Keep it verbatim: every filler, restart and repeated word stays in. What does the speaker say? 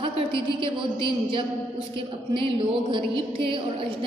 करती थी कि वो दिन जब उसके अपने लोग गरीब थे और।